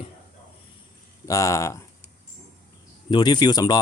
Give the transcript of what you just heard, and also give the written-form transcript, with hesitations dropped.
ดูที่ฟิวส์สำรอง